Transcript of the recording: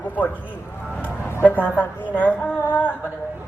กูปวดขี้ น้ำค้างฟังพี่นะ เออ มาเลย